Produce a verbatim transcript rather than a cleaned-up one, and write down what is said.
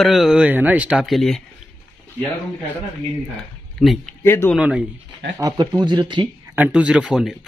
और वो है ना स्टाफ के लिए। ये वाला रूम दिखाया था ना, ये नहीं दिखाया। नहीं, ये दोनों नहीं। है? आपका two zero three and two zero four.